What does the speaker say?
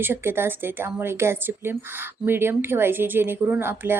शक्यता असते. त्यामुळे गॅसची फ्लेम मीडियम ठेवायची, जेणेकरून आपल्या.